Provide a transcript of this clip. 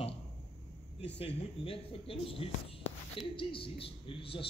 Não. Ele fez muito mesmo foi pelos ricos. Ele diz isso. Ele diz assim.